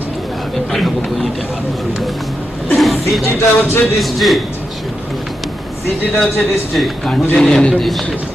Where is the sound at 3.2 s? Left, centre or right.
Left.